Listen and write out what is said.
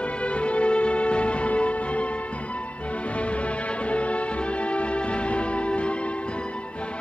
(no speech)